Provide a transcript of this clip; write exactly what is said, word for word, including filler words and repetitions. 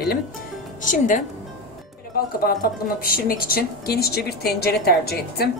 Şimdi böyle balkabağı tatlımı pişirmek için genişçe bir tencere tercih ettim.